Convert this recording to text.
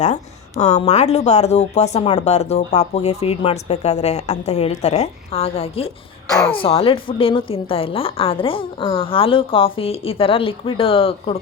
ಮಾಡಲೂಬಾರ್ದು, ಉಪವಾಸ ಮಾಡಬಾರ್ದು ಪಾಪುಗೆ ಫೀಡ್ ಮಾಡಿಸ್ಬೇಕಾದ್ರೆ ಅಂತ ಹೇಳ್ತಾರೆ. ಹಾಗಾಗಿ ಸಾಲಿಡ್ ಫುಡ್ ಏನೂ ತಿಂತಾ ಇಲ್ಲ. ಆದರೆ ಹಾಲು, ಕಾಫಿ ಈ ಥರ ಲಿಕ್ವಿಡ್.